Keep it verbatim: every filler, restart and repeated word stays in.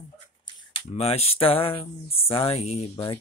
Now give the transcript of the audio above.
Mas tá saiba.